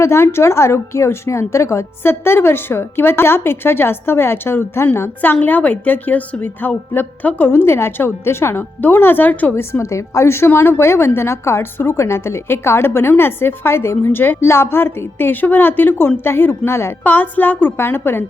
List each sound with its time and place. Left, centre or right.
0.0 s a woman's voice: left